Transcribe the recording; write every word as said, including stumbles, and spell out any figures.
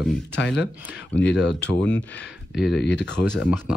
Teile und jeder Ton, jede, jede Größe macht eine